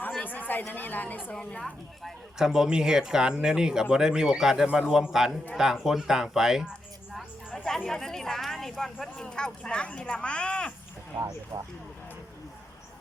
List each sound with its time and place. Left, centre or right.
0.2 s a sound: left
0.7 s a woman's voice: left
2.0 s speech: centre
7.2 s a sound: centre
7.9 s speech: centre
11.5 s speech: right